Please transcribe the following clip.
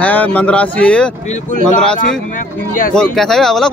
है मंदरासी है, बिल्कुल मंदरासी कैसा है वाला?